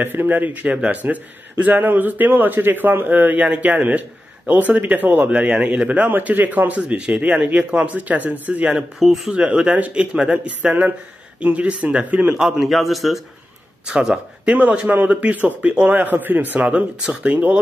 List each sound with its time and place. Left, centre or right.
0.0 s a man's voice: right
3.4 s speech: right
6.0 s a man's voice: right
9.0 s a man's voice: centre
9.3 s speech: right
12.4 s a man's voice: centre
13.8 s speech: centre
14.4 s a man's voice: right
16.5 s speech: right
17.3 s a man's voice: right